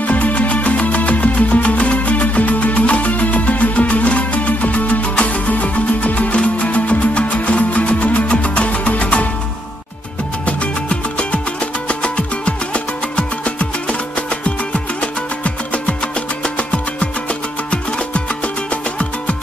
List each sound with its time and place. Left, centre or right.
0.0 s music: left
10.4 s music: left